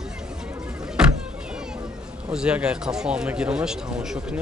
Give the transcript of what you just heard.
Оз як ай қафоам мегирамаш, тамошо кунед.